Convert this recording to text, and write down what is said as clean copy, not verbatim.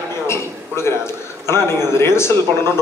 கொடுக்குறேன். ஆனால் நீங்கள் ரிஹர்சல் பண்ணணும்னு.